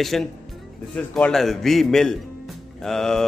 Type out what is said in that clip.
This is called as V Mill.